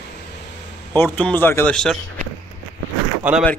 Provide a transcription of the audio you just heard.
Hortumumuz arkadaşlar. Ana merkez.